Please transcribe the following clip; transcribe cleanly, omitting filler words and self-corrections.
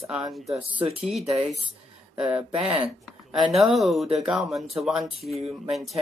And 30 days ban. I know the government want to maintain.